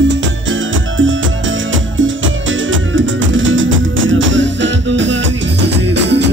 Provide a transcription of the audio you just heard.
Me ha pasado.